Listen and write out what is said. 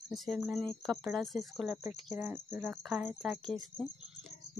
उसके बाद मैंने एक कपड़ा से इसको लपेट के रखा है ताकि इसमें।